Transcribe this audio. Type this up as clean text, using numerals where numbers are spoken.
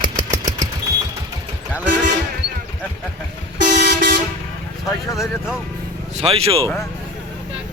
600 ধরে তো। 600।